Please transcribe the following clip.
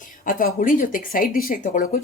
ಅಥವಾ ಹುಳಿ ಜೊತೆಗೆ ಸೈಡ್ ಡಿಶ್ ಆಗಿ ತೊಗೊಳಕ್ಕೂ.